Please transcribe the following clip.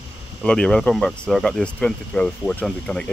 Hello there, welcome back. So I got this 2012 Ford Transit Connect.